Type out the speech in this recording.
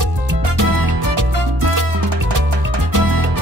(no speech)